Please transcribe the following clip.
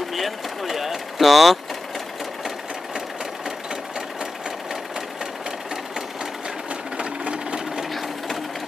Miętko je. No.